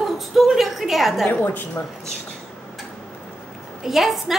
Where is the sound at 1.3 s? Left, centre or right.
Left.